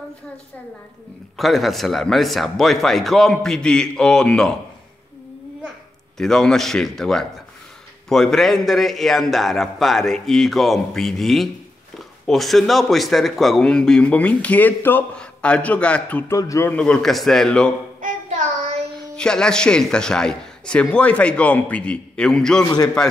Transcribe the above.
Un falso allarme. Quale falso allarme? Alessà, vuoi fare i compiti o no? No. Ti do una scelta, guarda. Puoi prendere e andare a fare i compiti o se no puoi stare qua come un bimbo minchietto a giocare tutto il giorno col castello. E dai. Cioè, la scelta c'hai. Se vuoi fai i compiti e un giorno se fare